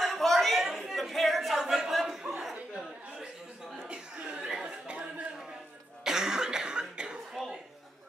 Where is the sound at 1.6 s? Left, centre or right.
Centre.